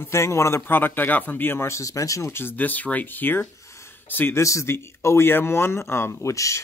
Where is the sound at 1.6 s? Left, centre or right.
Left.